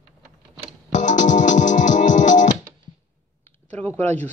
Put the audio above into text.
Trovo quella giusta.